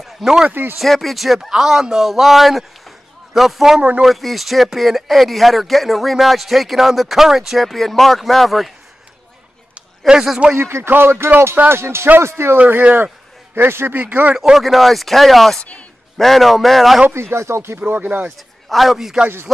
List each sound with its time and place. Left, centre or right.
0.0 s a sound: centre
0.5 s speech: right
0.7 s speech: centre
10.0 s speech: centre
10.6 s speech: right
11.7 s speech: right
12.5 s speech: right
13.6 s speech: right
13.9 s speech: right
14.3 s speech: centre
14.6 s speech: centre
17.1 s speech: right
17.7 s speech: right
18.7 s speech: centre